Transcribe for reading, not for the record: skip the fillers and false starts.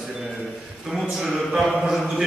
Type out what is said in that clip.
Тому що там може бути.